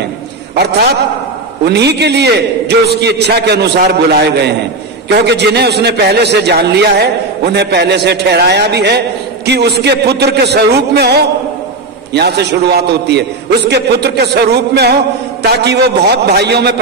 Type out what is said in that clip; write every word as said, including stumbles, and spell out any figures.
अर्थात उन्हीं के लिए जो उसकी इच्छा के अनुसार बुलाए गए हैं, क्योंकि जिन्हें उसने पहले से जान लिया है उन्हें पहले से ठहराया भी है कि उसके पुत्र के स्वरूप में हो। यहां से शुरुआत होती है, उसके पुत्र के स्वरूप में हो, ताकि वो बहुत भाइयों में।